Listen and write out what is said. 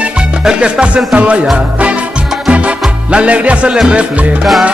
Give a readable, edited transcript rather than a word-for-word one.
El que está sentado allá, la alegría se le refleja.